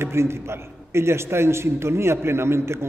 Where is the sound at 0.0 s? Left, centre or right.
Right.